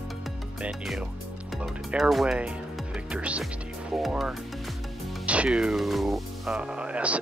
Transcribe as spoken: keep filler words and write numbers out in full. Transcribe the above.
Menu, load airway, Victor sixty-four to uh, S.